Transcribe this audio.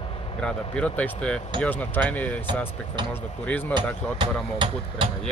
Grada Pirota i što je još značajnije sa aspekta možda turizma, dakle otvaramo put prema